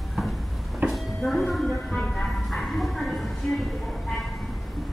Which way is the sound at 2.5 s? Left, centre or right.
Centre.